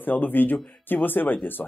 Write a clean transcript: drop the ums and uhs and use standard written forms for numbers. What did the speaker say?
Final do vídeo que você vai ter sua